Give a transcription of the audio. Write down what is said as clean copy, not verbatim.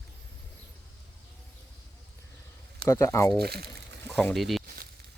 ก็จะเอา ของดีๆ